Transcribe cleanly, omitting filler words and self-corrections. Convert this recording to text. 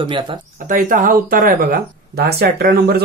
मी आता. आता इथं हा उतारा आहे बघा, 1018 नंबर.